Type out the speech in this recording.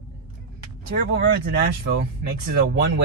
Terrible roads in Asheville makes it a one-way.